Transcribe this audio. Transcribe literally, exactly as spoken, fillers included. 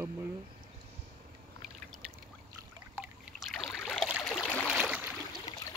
Cámara.